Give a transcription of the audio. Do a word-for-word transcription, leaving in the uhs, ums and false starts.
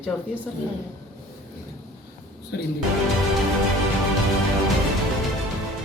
याच्यावरती आहे sir. Sir, Hindi.